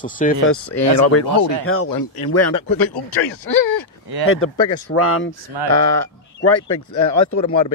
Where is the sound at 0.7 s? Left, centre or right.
Left.